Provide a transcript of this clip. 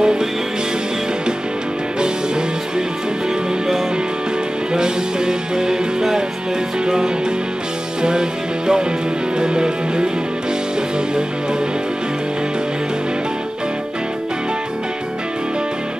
Over you, you, you. Walking in the streets since you've been gone. Try to stay brave, try to stay strong. Try to keep it going till you come back to me. 'Cause I'm getting over you, you, you.